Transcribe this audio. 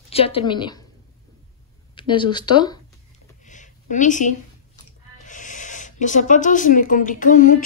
Ya terminé. ¿Les gustó? A mí sí. Los zapatos se me complicaron mucho.